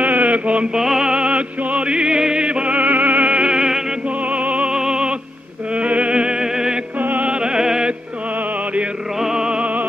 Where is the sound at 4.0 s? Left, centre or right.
Right.